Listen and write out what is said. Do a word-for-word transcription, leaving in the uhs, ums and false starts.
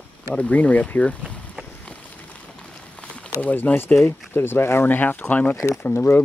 A lot of greenery up here. Otherwise, nice day. Took us about an hour and a half to climb up here from the road.